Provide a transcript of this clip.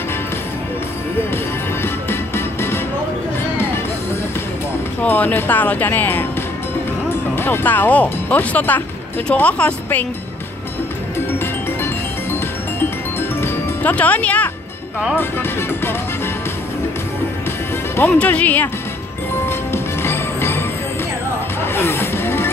Cho nửa ta rồi cho nè. Đâu ta ô, ôi sao ta, tôi chỗ khó spring. Cho chó nè. Đó, có mình cho gì à?